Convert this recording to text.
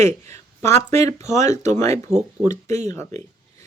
পাপের ফল তোমায় ভোগ করতেই হবে।